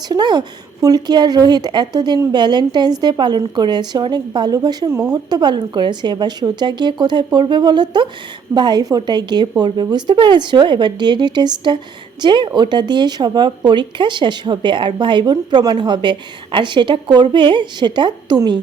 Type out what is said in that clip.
না, ফুলকি আর রোহিত এতদিন Valentine's day পালন করেছে, অনেক ভালোবাসার মুহূর্ত পালন করেছে। এবার সোজা গিয়ে কোথায় পড়বে বলো তো? ভাই ফোটায় গিয়ে পড়বে, বুঝতে পেরেছো? এবার ডিএনএ টেস্টটা যে ওটা দিয়ে সবার পরীক্ষা শেষ হবে আর ভাই বোন প্রমাণ হবে, আর সেটা করবে সেটা তুমি।